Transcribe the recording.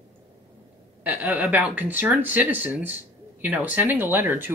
About concerned citizens, you know, sending a letter to